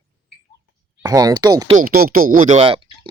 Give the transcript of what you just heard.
ฮ้องโตกโตกโตกโตก อู้ แต่ว่า